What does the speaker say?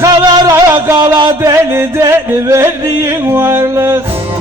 Kalara kala deli deli verdiğin varlık.